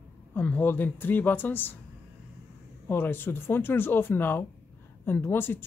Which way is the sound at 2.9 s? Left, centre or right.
Left.